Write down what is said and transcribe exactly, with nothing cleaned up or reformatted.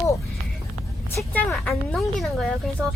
책장을 안 넘기는 거예요. 그래서.